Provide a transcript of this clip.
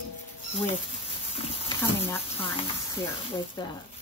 with coming up times here with the